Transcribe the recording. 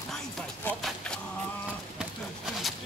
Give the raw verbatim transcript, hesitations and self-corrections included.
Nice. Nice. Up. Ah, finish, finish.